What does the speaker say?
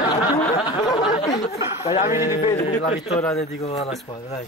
Dagli amici di Facebook. La vittoria dedico alla squadra, dai.